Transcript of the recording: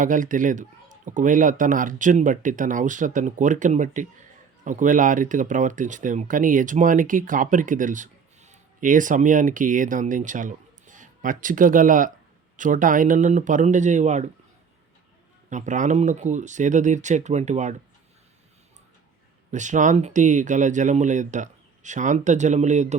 తాగాలి తెలియదు. ఒకవేళ తన అర్జున్ బట్టి, తన అవసరతను, కోరికను బట్టి ఒకవేళ ఆ రీతిగా ప్రవర్తించదేమో. కానీ యజమానికి, కాపరికి తెలుసు ఏ సమయానికి ఏది అందించాలో. పచ్చిక గల చోట ఆయన నన్ను పరుండజేయవాడు, నా ప్రాణమునకు సేద తీర్చేటువంటి వాడు. విశ్రాంతి గల జలముల యొద్ద, శాంత జలముల యొద్ద.